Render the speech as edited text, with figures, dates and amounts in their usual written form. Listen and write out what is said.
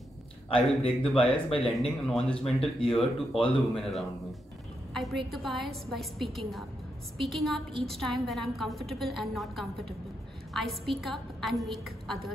I will break the bias by lending a non-judgmental ear to all the women around me. I break the bias by speaking up. Speaking up each time when I'm comfortable and not comfortable. I speak up and make others.